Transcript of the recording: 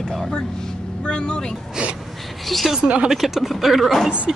We're unloading. She doesn't know how to get to the third row.